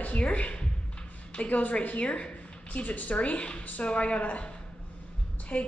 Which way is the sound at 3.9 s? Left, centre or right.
Left.